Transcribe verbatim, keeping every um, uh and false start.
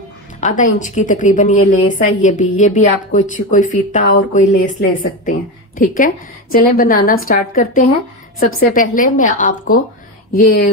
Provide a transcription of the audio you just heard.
आधा इंच की तकरीबन ये लेस है। ये भी ये भी आप कुछ कोई फीता और कोई लेस ले सकते हैं, ठीक है। चलें बनाना स्टार्ट करते हैं। सबसे पहले मैं आपको ये।